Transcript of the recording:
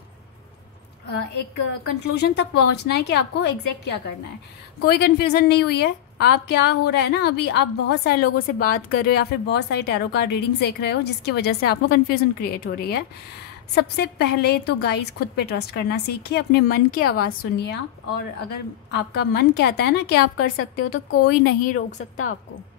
एक कंक्लूजन तक पहुंचना है कि आपको एग्जैक्ट क्या करना है। कोई कंफ्यूजन नहीं हुई है। आप क्या हो रहा है ना, अभी आप बहुत सारे लोगों से बात कर रहे हो या फिर बहुत सारी tarot card readings देख रहे हो, जिसकी वजह से आपको कंफ्यूजन क्रिएट हो रही है। सबसे पहले तो गाइस खुद पे ट्रस्ट करना सीखिए, अपने मन की आवाज़ सुनिए आप, और अगर आपका मन कहता है ना कि आप कर सकते हो तो कोई नहीं रोक सकता आपको।